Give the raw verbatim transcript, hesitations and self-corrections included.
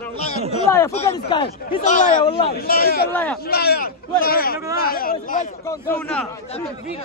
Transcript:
Liar, forget this guy. He's a liar, wallahi. He's a liar. Liar. Wait, wait, wait, wait, go, go.